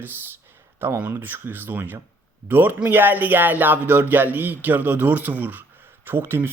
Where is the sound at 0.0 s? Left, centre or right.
Right.